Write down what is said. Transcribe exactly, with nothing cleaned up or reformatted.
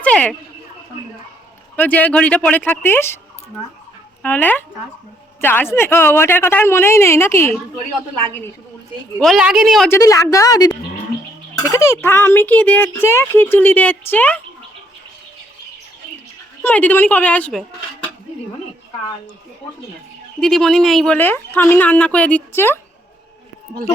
আছে তো যে ঘড়িটা পরে থাকতিস তাহলে চার্জ নেই। ও, ওটার কথা আর মনেই নেই নাকি? অত লাগেনি, শুধু উল্টেই। ও লাগেনি, ওর যদি লাগতো। দিদি দেখেছি থামি কি দিচ্ছে, খিচুড়ি দিচ্ছে। মাই দিদিমণি কবে আসবে? দিদিমণি কাল পরশু দিন। দিদিমণি নেই বলে থামি রান্না করে দিচ্ছে।